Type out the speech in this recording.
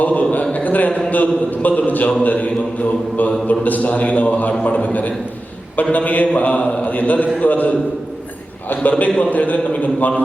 ಹೌದು, ಯಾಕಂದ್ರೆ ಅದೊಂದು ತುಂಬಾ ದೊಡ್ಡ ಜವಾಬ್ದಾರಿ, ಒಂದು ಒಬ್ಬ ದೊಡ್ಡ ಸ್ಟಾರಿಗೆ ನಾವು ಹಾಡು ಮಾಡ್ಬೇಕಾದ್ರೆ. ಬಟ್ ನಮಗೆ ಅದು ಎಲ್ಲದಕ್ಕೂ ಅದು ಬರಬೇಕು ಅಂತ ಹೇಳಿದ್ರೆ ನಮಗೆ ಒಂದು ಕಾನ್ಫಿಡೆನ್ಸ್.